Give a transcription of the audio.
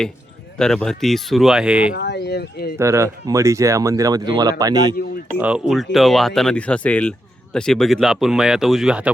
तर भरती सुरू आहे. तर मढीच्या या मंदिरामध्ये तुम्हाला पाणी उलट वाहताना दिसत असेल. तसे बघितलं आपण मया तर उजव्या हाता.